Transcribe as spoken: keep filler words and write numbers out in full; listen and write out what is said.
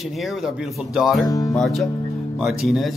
Here with our beautiful daughter, Marcha Martinez.